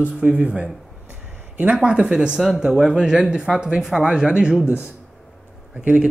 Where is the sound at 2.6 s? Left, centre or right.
Centre.